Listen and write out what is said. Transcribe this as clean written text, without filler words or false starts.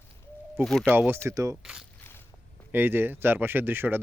পুকুরটা অবস্থিত। এই যে চারপাশের দৃশ্যটা।